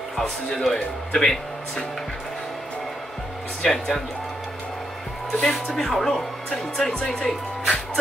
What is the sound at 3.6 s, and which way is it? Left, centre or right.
Speech, centre.